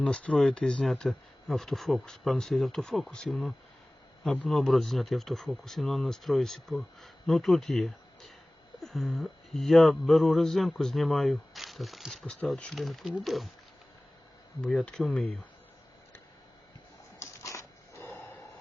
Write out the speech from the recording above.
Настроїти і зняти автофокус. Певно, стоїть автофокус, і воно, або наоборот, зняти автофокус, і воно настроїться по. Ну, тут є. Я беру резинку, знімаю. Так, десь поставити, щоб я не погубив. Бо я таки вмію.